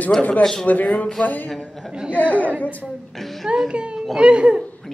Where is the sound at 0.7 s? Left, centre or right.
Left.